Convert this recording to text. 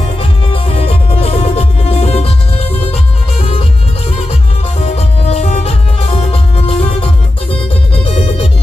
(no speech)